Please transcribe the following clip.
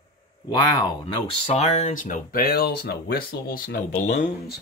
Wow, no sirens, no bells, no whistles, no balloons.